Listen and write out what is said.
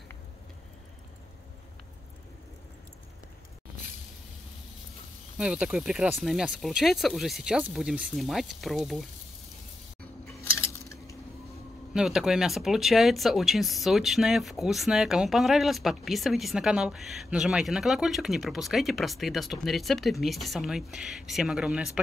Ну и вот такое прекрасное мясо получается. Уже сейчас будем снимать пробу. Ну и вот такое мясо получается. Очень сочное, вкусное. Кому понравилось, подписывайтесь на канал. Нажимайте на колокольчик, не пропускайте простые доступные рецепты вместе со мной. Всем огромное спасибо.